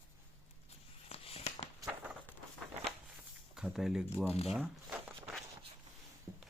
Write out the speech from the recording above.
খাতায় লিখবো আমরা।